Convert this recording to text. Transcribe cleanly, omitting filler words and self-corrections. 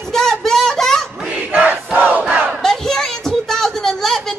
Got bailed out. We got sold out. But here in 2011,